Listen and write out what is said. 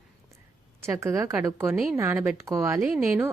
చక్కగా కడుక్కొని నానబెట్టుకోవాలి. నేను